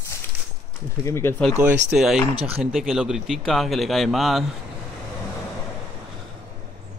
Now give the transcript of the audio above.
Yo sé que Miquel Falcó hay mucha gente que lo critica, que le cae mal.